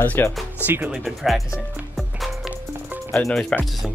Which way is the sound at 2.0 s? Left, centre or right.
Centre.